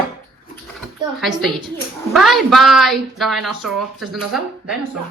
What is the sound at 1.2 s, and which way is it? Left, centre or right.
Speech, centre.